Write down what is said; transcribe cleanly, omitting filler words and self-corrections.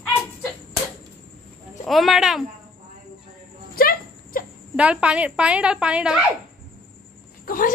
ओ madam, चल डाल पानी, पानी डाल, पानी डाल। कहाँ?